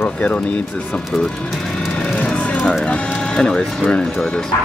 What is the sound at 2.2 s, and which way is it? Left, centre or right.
Music, left.